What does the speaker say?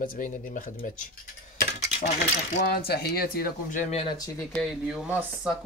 باينة اللي ما خدماتش. صافي الاخوان، تحياتي لكم جميعا. هادشي اللي كاين اليوم. ال sac.